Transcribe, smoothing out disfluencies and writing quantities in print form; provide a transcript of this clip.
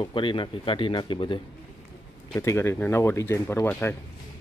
કરી નાખી, કાઢી નાખી બધું, જેથી કરીને નવો ડિઝાઇન ભરવા થાય.